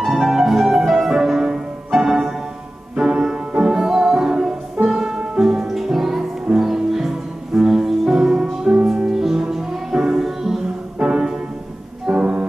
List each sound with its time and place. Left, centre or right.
0.0 s music: centre